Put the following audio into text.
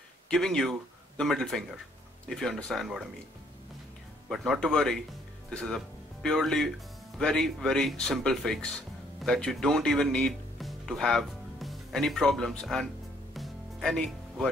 Giving you the middle finger, if you understand what I mean. But not to worry, this is a purely very, very simple fix that you don't even need to have any problems and any worry.